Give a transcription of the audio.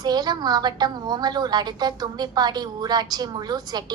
சேலம் மாவட்டம் ஓமலூர் அடுத்த தும்பிப்பாடி ஊராட்சி முள்ளூர் செட்டி.